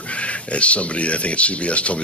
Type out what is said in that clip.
As somebody, I think at CBS told me.